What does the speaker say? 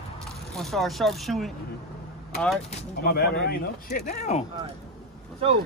Want to start sharpshooting. All right. Oh, my bad, I ain't know. Shit down. All right. So.